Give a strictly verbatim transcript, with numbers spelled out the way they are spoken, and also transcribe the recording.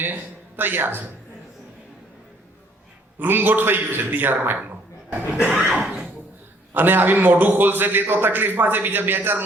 તૈયાર છે, રૂમ ગોઠવાઈ ગયો છે તિહારમાં એમનો. અને આવીને મોઢું ખોલશે એટલે એ તો તકલીફમાં છે, બીજા બે ચાર.